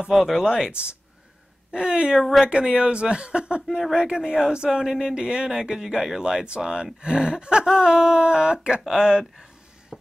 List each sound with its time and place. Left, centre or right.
0.1 s speech: centre
2.1 s speech: centre
2.4 s speech: right
4.6 s speech: centre